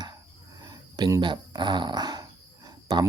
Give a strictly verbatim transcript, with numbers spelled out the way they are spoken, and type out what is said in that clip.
เป็นแบบ ปั๊ม